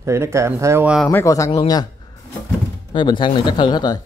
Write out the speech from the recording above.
Thì nó kèm theo mấy co xăng luôn nha. Mấy bình xăng này chắc hư hết rồi.